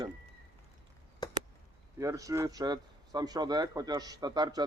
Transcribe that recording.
Pierwszy wszedł w sam środek, chociaż ta tarcza